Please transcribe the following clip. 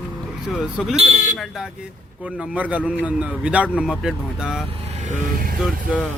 सगळे तरेचे मेळटा की कोण नंबर घालून विदावट नंबर प्लेट भोंवता, चड.